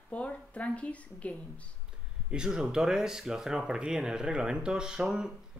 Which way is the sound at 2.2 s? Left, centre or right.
Centre.